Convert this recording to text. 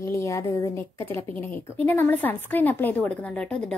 കിളി അത് ഇതിന്റെയൊക്കെ ചിലപ്പോൾ ഇങ്ങനെ കേൾക്കും. പിന്നെ നമ്മൾ സൺസ്ക്രീൻ അപ്ലൈ ചെയ്ത് കൊടുക്കുന്നുണ്ട് കേട്ടോ. ഇത്.